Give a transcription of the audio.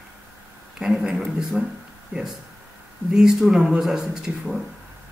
Can you find out this one? Yes. These two numbers are 64.